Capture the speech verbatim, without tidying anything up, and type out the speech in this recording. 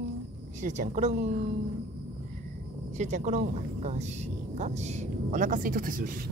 しずちゃんコロン。しずちゃんコロン。ゴシゴシ。お腹空いとったし。